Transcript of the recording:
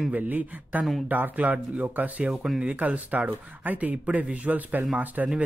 వెళ్ళి తను dark lord యొక్క సేవకుని కలుస్తాడు. అయితే ఇప్పుడే విజువల్ స్పెల్ మాస్టర్ని.